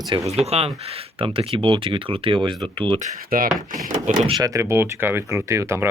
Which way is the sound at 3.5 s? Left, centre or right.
Centre.